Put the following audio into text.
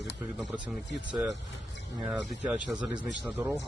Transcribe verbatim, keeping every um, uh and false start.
Відповідно, працівники, це е, дитяча залізнична дорога.